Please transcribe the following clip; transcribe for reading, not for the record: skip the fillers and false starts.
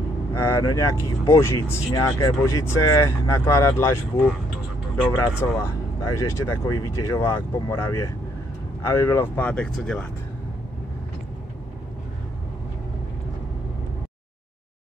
Do nějakých Božic, nějaké Božice, nakládat dlažbu do Vracova. Takže ještě takový vytěžovák po Moravě, aby bylo v pátek co dělat.